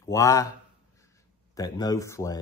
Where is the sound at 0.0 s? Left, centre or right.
Centre.